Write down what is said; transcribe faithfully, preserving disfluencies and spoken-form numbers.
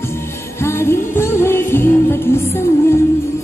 夏天都會天不見心。